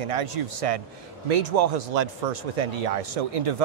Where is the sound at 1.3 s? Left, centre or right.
Right.